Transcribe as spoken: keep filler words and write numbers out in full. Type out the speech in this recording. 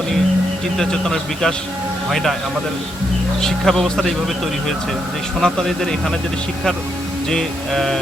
চিন্তা চেতনার বিকাশ হয় না। আমাদের শিক্ষা ব্যবস্থাটা এইভাবে তৈরি হয়েছে যে সনাতনীদের এখানে যদি শিক্ষার যে।